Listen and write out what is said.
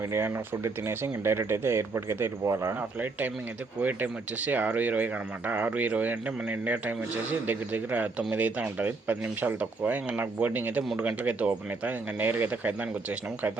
ఏమైనా ఫుడ్ తినేసి ఇంకా డైరెక్ట్ అయితే ఎయిర్పోర్ట్కి అయితే వెళ్ళిపోవాలి. ఆ ఫ్లైట్ టైమింగ్ అయితే కువైట్ టైం వచ్చేసి 6:20 అనమాట. 6:20 అంటే మన ఇండియా టైం వచ్చేసి దగ్గర దగ్గర 9 అయితే ఉంటుంది, 10 నిమిషాలు తక్కువ. ఇంకా నాకు బోర్డింగ్ అయితే 3 గంటలకు అయితే ఓపెన్ అవుతుంది. ఇంకా నేరుగా అయితే ఖైతానికి వచ్చేసినాము. ఖైతాన్.